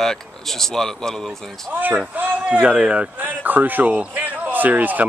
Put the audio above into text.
It's just a lot of little things. Sure. You've got a crucial series coming.